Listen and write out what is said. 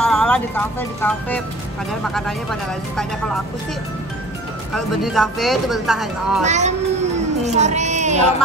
Ala-ala di kafe, padahal makanannya pada nggak suka. Ya kalau aku sih, kalau beli di kafe itu baru kita hangout. Malam, sore. Kalau